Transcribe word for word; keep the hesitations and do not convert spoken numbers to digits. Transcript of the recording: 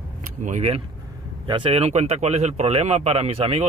Muy bien. Ya se dieron cuenta cuál es el problema para mis amigos.